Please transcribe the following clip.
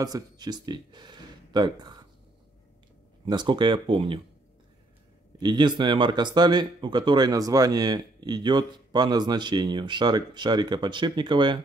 Частей. Так, насколько я помню. Единственная марка стали, у которой название идет по назначению. Шарикоподшипниковая.